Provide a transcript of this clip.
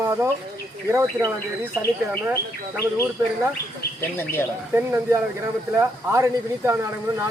மாதம் 24ஆம் தேதி சனிக்கிழமை நமது ஊர் பேர் என்ன? தென் நந்தியாளர் கிராமத்தில் ஆரணி வினிதா நாடகம்.